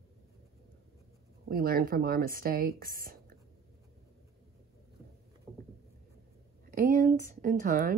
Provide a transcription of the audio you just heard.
We learn from our mistakes. And in time,